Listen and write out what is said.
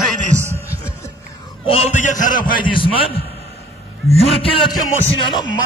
Haydaysiz. Oldiga qarab haydaysizman. Yurib kelayotgan mashinani.